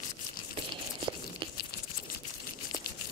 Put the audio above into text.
Беленький.